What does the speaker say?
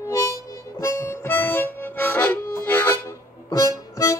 (no speech)